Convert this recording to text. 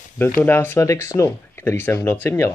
Byl to následek snu, který jsem v noci měla.